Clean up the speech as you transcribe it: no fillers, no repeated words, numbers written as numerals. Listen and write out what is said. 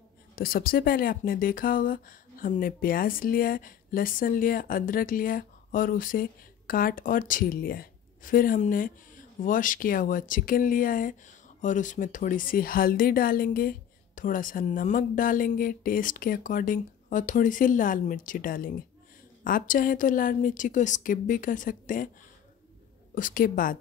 तो सबसे पहले आपने देखा होगा हमने प्याज लिया है, लहसुन लिया है, अदरक लिया है और उसे काट और छील लिया है। फिर हमने वॉश किया हुआ चिकन लिया है और उसमें थोड़ी सी हल्दी डालेंगे, थोड़ा सा नमक डालेंगे टेस्ट के अकॉर्डिंग और थोड़ी सी लाल मिर्ची डालेंगे। आप चाहें तो लाल मिर्ची को स्किप भी कर सकते हैं। उसके बाद